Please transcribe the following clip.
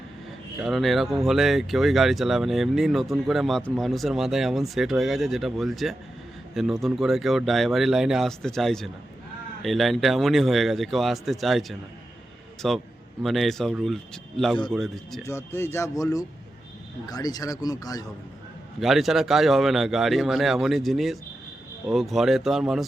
কারণ এরকম হলে কেউই গাড়ি চালাবে না। এমনি নতুন করে মানুষের মাথায় এমন সেট হয়ে গেছে, যেটা বলছে যে নতুন করে কেউ ড্রাইভারি লাইনে আসতে চাইছে না। এই লাইনটা এমনই হয়ে গেছে, কেউ আসতে চাইছে না, সব মানে এইসব রুল লাগু করে দিচ্ছে। যতই যা বলুক, গাড়ি ছাড়া কোনো কাজ হবে না। গাড়ি ছাড়া কাজ হবে না। গাড়ি মানে এমনই জিনিস, ও ঘরে তো আর মানুষ।